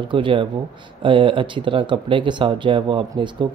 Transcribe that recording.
को जो है वो अच्छी तरह कपड़े के साथ जो है वो आपने इसको।